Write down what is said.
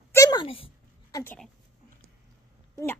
Demoness! I'm kidding. No.